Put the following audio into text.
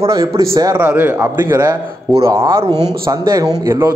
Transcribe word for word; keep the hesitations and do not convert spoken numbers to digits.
எப்படி சேர்றாரு அப்படிங்கிற ஒரு ஆர்வமும் சந்தேகமும் எல்லோ.